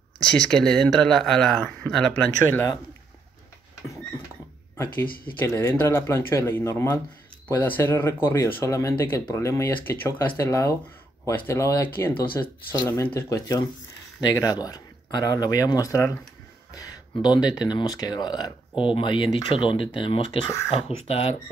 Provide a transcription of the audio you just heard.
Si es que le entra a la planchuela, aquí si es que le entra la planchuela y normal puede hacer el recorrido, solamente que el problema ya es que choca a este lado o a este lado de aquí, entonces solamente es cuestión de graduar. Ahora le voy a mostrar dónde tenemos que graduar, o más bien dicho, dónde tenemos que ajustar.